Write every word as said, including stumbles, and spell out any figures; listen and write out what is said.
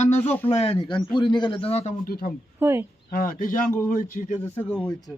अण्णा झोपलाय आणि आणि पुरी निघाले तर आता म्हणतोय थांब. होय. हा, त्याची आंघोळ व्हायची, त्याचं सगळं व्हायचं.